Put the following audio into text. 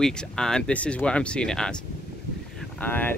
Weeks, and this is where I'm seeing it as. And